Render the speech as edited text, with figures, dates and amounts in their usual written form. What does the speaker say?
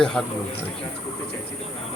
হাটগুলো আর কি।